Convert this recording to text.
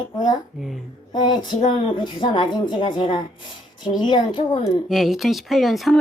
했고요. 예. 지금 그 주사 맞은 지가 제가 지금 1년 조금 예, 2018년 3월.